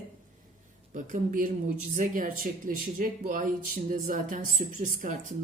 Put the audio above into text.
Bakın bir mucize gerçekleşecek. Bu ay içinde zaten sürpriz kartını.